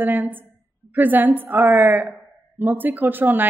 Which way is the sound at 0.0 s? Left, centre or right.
Right.